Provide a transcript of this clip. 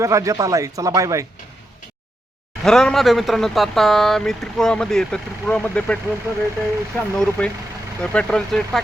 राज्यात आलाय. चला, बाय बाय. हर हर महादेव मित्रांनो. तर आता मी त्रिपुरामध्ये आहे. तर त्रिपुरामध्ये पेट्रोलचा रेट आहे 96 रुपये. तर पेट्रोलचे.